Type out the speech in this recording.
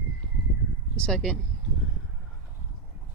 A second.